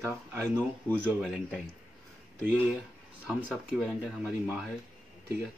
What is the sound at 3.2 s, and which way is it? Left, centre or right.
Speech, centre.